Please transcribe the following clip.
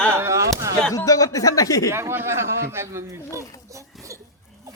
যুদ্ধ করতেছেন নাকি?